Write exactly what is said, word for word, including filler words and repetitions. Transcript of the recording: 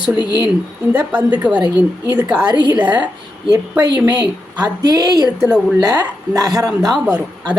சுழியின், இந்த பந்துக்கு வரையின், இதுக்கு அருகில் எப்பயுமே அதே எழுத்தில் உள்ள நகரம் தான் வரும்.